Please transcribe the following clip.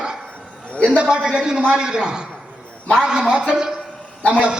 எந்த பாட்டை கேட்டு நம்ம மாறி இருக்கிறோம். மாறின மாற்றம் நம்மளை.